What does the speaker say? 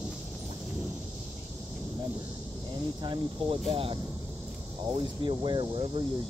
Remember, anytime you pull it back, always be aware wherever your